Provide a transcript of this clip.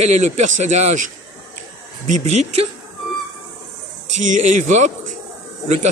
Quel est le personnage biblique qui évoque le